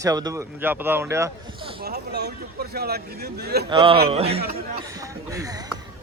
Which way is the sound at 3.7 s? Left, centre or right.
Centre.